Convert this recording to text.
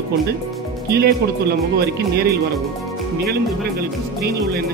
கொண்டு கீழே கொடுத்துள்ள முகவரிக்கு நேரில் வரவும். மேலும் விவரங்களுக்கு ஸ்கிரீனில் உள்ள.